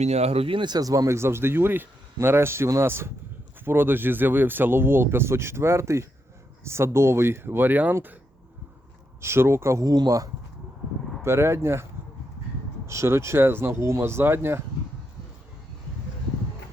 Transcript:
Міні-Агровінниця, з вами, як завжди, Юрій. Нарешті в нас в продажі з'явився Ловол 504, садовий варіант, широка гума передня, широчезна гума задня.